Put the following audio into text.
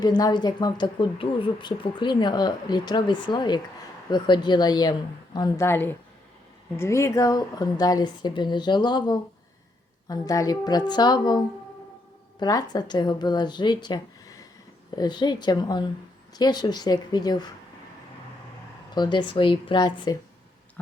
Навіть як мав таку dużu przepukliny, o litrowy słoik wychodziła jemu. On dalej dźwigał, on dalej siebie nie żalował, on dalej pracował. Praca to jego była życie, życiem. On cieszył się, jak widział plody swojej pracy.